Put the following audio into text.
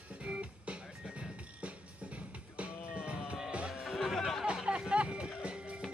I respect that.